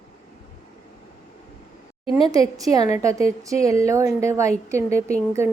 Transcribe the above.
പിന്നെ തെച്ചിയാണ് കേട്ടോ. തെച്ചി യെല്ലോ ഉണ്ട്, വൈറ്റ് ഉണ്ട്, പിങ്ക് ഉണ്ട്.